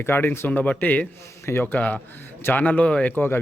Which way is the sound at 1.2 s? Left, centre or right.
Left.